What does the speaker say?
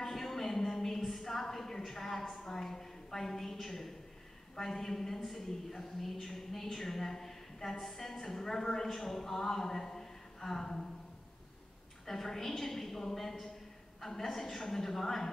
Human than being stopped in your tracks by nature, by the immensity of nature, and that sense of reverential awe that for ancient people meant a message from the divine.